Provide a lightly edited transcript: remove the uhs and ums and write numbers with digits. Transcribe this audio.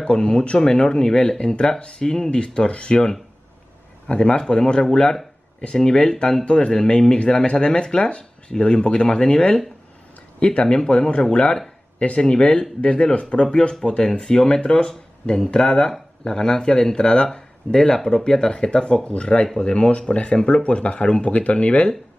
Con mucho menor nivel, entra sin distorsión. Además podemos regular ese nivel tanto desde el main mix de la mesa de mezclas, si le doy un poquito más de nivel, y también podemos regular ese nivel desde los propios potenciómetros de entrada, la ganancia de entrada de la propia tarjeta Focusrite. Podemos, por ejemplo, pues bajar un poquito el nivel.